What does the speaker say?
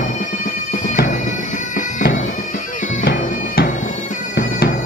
(no speech)